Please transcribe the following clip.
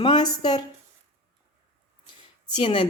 Майстер. Ціни.